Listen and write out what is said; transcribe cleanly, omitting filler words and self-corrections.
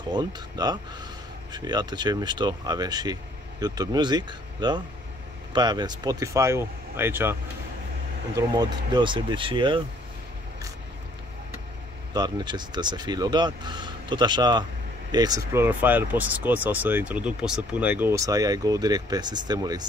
Cont, da? Și iată ce mișto, avem și YouTube Music, da? După aia avem Spotify-ul aici într-un mod deosebit și el, doar necesită să fii logat. Tot așa, EX Explorer File pot să scot sau să introduc, pot să pun iGo sau iGo direct pe sistemul.